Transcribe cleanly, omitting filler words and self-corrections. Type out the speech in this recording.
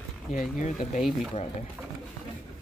Yeah, you're the baby brother.